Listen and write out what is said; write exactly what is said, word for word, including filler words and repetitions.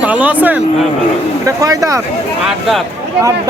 ভালো আছেন? এটা কয় দাঁত? আট দাঁত। আট।